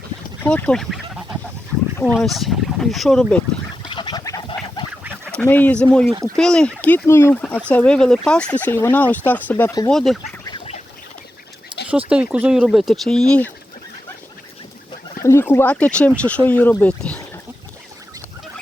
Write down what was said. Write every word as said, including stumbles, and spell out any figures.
Фото. Ось, і що робити? Ми її зимою купили кітною, а це вивели пастися, і вона ось так себе поводить. Що з тією козою робити? Чи її лікувати чим, чи що їй робити?